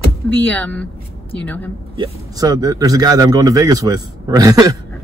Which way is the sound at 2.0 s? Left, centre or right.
Centre.